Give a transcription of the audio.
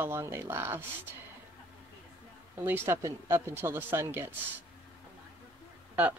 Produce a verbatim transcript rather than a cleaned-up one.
How long they last. At least up in, up until the sun gets up.